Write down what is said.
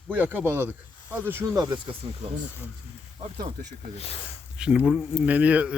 Bu yaka bağladık. Hazır şunun da abreskasını kılalım. Abi tamam, teşekkür ederim. Şimdi bu nereye?